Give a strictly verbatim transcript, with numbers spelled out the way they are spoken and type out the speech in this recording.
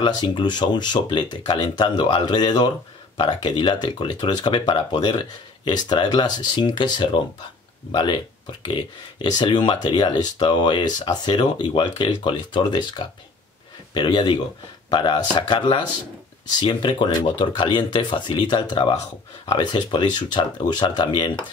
Incluso un soplete calentando alrededor para que dilate el colector de escape para poder extraerlas sin que se rompan, ¿vale? Porque es el mismo material, esto es acero igual que el colector de escape. Pero ya digo, para sacarlas siempre con el motor caliente facilita el trabajo. A veces podéis usar, usar también.